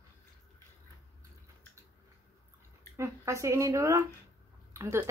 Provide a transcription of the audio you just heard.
Kasih ini dulu lah untuk.